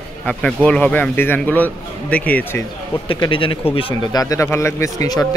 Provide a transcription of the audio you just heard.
আপনার গোল হবে। আমি ডিজাইনগুলো দেখিয়েছি, প্রত্যেকটা ডিজাইনই খুবই সুন্দর। যার যেটা ভালো লাগবে স্ক্রিনশট।